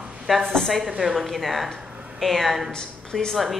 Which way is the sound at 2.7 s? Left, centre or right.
Centre.